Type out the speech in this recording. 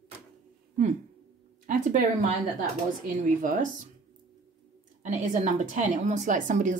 I have to bear in mind that that was in reverse. And it is a number 10. It almost like somebody